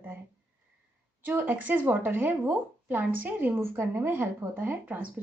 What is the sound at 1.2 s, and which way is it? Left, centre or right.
Speech, right.